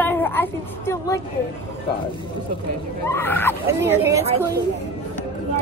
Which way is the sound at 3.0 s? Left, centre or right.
Centre.